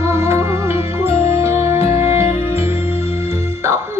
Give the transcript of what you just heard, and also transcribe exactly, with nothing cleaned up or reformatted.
Quên. Tóc.